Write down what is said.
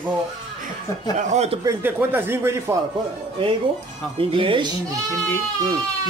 Ah, eu perguntei quantas línguas ele fala. Eigo, inglês. Hindi.